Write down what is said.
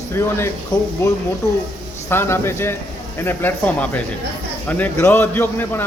સ્ત્રીઓને ખૂબ બહુ મોટું સ્થાન આપે છે, એને પ્લેટફોર્મ આપે છે અને ગૃહ ઉદ્યોગને પણ.